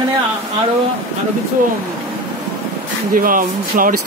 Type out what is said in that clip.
এখানে আরো কিছু যে ফ্লাওয়ার।